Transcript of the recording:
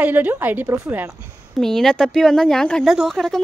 കയ്യിലൊരു ID proof വേണം. മീനെ തപ്പി വന്നാൽ ഞാൻ കണ്ടതോ കിടക്കുന്ന.